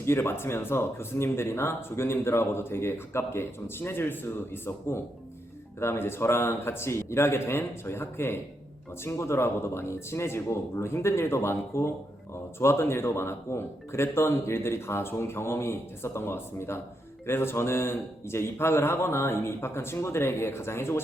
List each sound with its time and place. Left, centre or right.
0.0 s speech: left